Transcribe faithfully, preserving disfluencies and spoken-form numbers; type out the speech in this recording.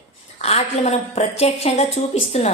వాటిని మనం ప్రత్యక్షంగా చూపిస్తున్నాం.